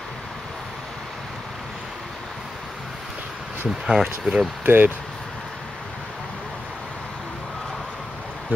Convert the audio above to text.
Some parts of it are dead.